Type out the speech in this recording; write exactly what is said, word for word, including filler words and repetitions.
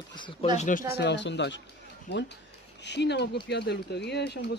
Colegii noștri sunt Da, da, da, da. la un sondaj. Bun. Și ne-am apropiat de lutărie și am văzut.